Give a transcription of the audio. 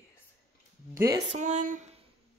This one.